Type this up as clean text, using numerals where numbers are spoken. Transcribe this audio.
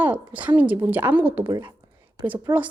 3인지 뭔지 아무것도 몰라요. 그래서 플러스.